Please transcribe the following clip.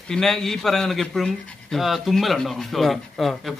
പിന്നെ ഈ പറയുന്ന കണക്ക് എപ്പോഴും തുമ്മലുണ്ടാവും.